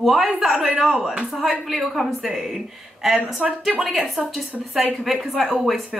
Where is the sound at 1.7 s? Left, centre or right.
Centre.